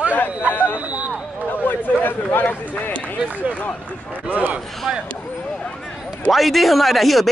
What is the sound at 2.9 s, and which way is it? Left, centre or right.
Speech, left.